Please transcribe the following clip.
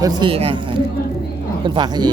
FC เพิ่นฝากให้อีก